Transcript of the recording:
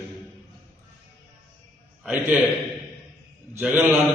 అయితే జగన్ లాంటి